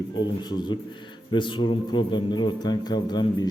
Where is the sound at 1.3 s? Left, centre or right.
Centre.